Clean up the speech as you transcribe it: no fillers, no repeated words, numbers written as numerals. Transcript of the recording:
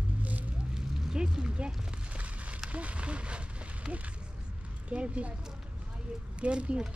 Gel şimdi gel. Gel gel. Gel. Gel büyük. Gel büyük.